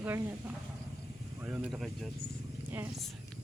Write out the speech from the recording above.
Lugar na to. Ayaw nila kay Jets. Yes.